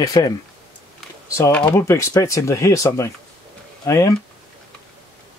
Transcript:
FM. So I would be expecting to hear something. AM.